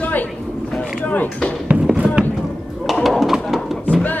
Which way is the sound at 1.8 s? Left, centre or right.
Right.